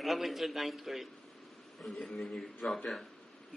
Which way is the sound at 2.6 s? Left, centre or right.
Left.